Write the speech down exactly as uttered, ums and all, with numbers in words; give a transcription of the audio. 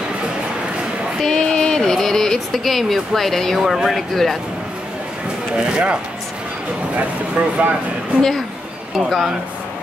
It's the game you played and you were really good at. There you go. That's the proof I made. Yeah. Kong.